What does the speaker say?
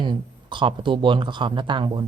ขอบประตูบนกับขอบหน้าต่างบน